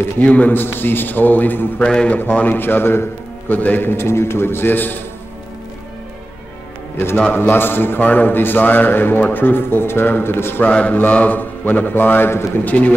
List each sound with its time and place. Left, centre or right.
0.2 s a man's voice: left
1.8 s speech: centre
2.1 s a man's voice: left
3.9 s a man's voice: left
7.3 s a man's voice: left
10.6 s mantra: left
11.0 s a man's voice: left
12.6 s mantra: left